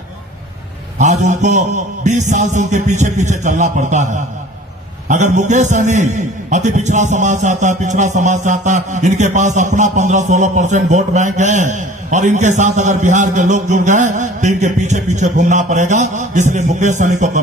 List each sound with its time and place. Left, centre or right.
0.9 s a man's voice: right